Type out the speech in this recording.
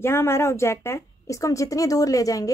यहाँ हमारा ऑब्जेक्ट है, इसको हम जितनी दूर ले जाएंगे।